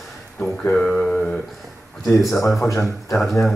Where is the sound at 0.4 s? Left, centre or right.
Centre.